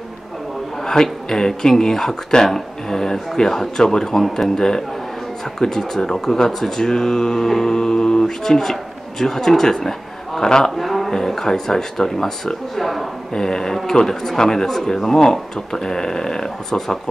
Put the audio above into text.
はい、金銀箔展、福屋八丁堀本店で昨日6月17日、18日ですねから、開催しております。今日で2日目ですけれども、ちょっと、細迫。